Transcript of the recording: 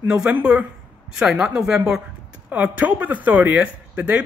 November, sorry, not November, October the 30th, the day